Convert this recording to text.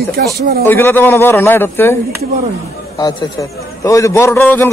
ওইগুলো তো মানে বড় না এটাতে? আচ্ছা আচ্ছা, তো ওই যে বড়টার ওজন।